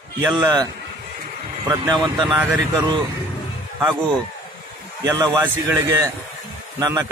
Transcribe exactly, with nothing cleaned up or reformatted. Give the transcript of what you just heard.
ಎಲ್ಲ ಪ್ರಜ್ಞಾವಂತ ನಾಗರಿಕರು ಹಾಗೂ ಎಲ್ಲ ವಾಸಿಗಳಿಗೆ ನನ್ನ.